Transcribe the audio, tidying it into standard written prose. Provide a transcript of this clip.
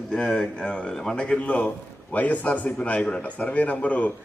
మండగిరిలో వైఎస్ఆర్సీపీ నాయకుడు అట. Survey number